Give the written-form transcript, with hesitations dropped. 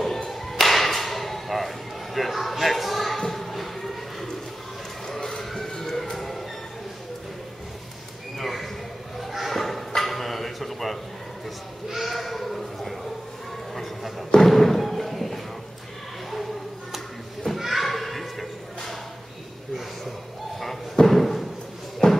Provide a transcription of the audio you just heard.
All right, good. Next. You know, when they talk about this, a person had that, you know, these guys. Yes, sir. Huh?